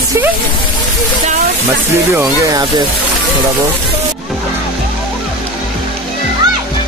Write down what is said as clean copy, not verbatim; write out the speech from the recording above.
मछली भी होंगे यहाँ पे थोड़ा बहुत।